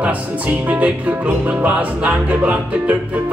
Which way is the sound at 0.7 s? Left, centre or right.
Right.